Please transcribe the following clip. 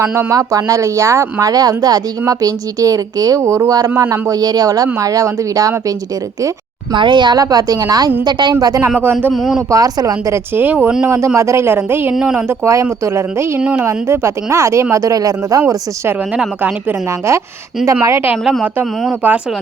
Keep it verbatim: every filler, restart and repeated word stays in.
பண்ணோமா பண்ணலையா? மழை வந்து அதிகமாக பெஞ்சிட்டே இருக்குது. ஒரு வாரமாக நம்ம ஏரியாவில் மழை வந்து விடாமல் பெஞ்சிட்டே இருக்குது. மழையால் பார்த்தீங்கன்னா இந்த டைம் பார்த்து நமக்கு வந்து மூணு பார்சல் வந்துருச்சு. ஒன்று வந்து மதுரையிலேருந்து, இன்னொன்று வந்து கோயம்புத்தூர்லேருந்து, இன்னொன்று வந்து பார்த்திங்கன்னா அதே மதுரையிலேருந்து தான் ஒரு சிஸ்டர் வந்து நமக்கு அனுப்பியிருந்தாங்க. இந்த மழை டைமில் மொத்தம் மூணு பார்சல்.